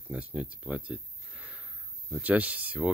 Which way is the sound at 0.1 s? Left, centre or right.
Right.